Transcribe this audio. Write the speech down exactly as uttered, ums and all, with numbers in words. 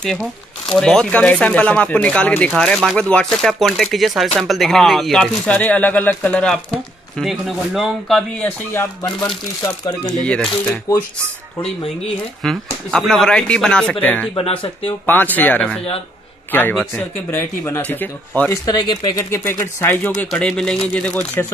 हो और ऐसी बहुत कम ही वैरायटी ले सैंपल हम आपको सकते हो। हाँ जी निकाल के दिखा रहे हैं, बाकी बाद व्हाट्सएप पे आप कांटेक्ट कीजिए सारे सैंपल देखने के लिए। ये देख हाँ, काफी सकते हैं, सारे अलग अलग कलर आपको हम्म देखने को। लॉन्ग का भी ऐसे ही आप one one piece आप करके ले सकते हो। ये ये देख सकते हैं, कोस्ट थोड़ी महंगी है, हम्म अपना वैरायटी इसलिए आप मिक्स करके बना सकते हैं वैरायटी बना सकते हो। पाँच हजार पाँच हजार में, दस हजार आप मिक्स क्या ये बात है, करके वैरायटी बना ठीक है। सकते हो। और इस तरह के पैकेट के पैकेट साइजों के कड़े मिलेंगे। ये देखो छह सौ।